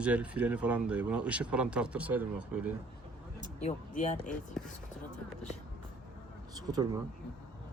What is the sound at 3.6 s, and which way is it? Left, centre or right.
Speech, left.